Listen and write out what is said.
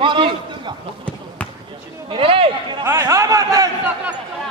Mirele! Hai, hai, bate!